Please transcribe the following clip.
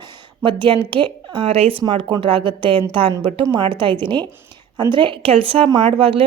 ಮಧ್ಯಾಹ್ನಕ್ಕೆ ರೈಸ್ ಮಾಡ್ಕೊಂಡ್ರಾಗುತ್ತೆ ಅಂತ ಅಂದ್ಬಿಟ್ಟು ಮಾಡ್ತಾಯಿದ್ದೀನಿ. ಅಂದರೆ ಕೆಲಸ ಮಾಡುವಾಗಲೇ.